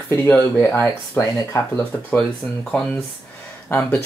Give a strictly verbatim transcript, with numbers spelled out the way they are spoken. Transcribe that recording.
Video where I explain a couple of the pros and cons um,